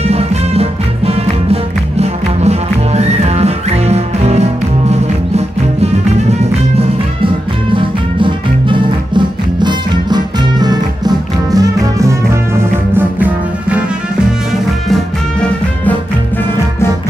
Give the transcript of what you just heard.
(no speech)